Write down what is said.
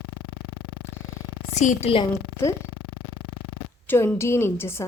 Seat length 20 inches.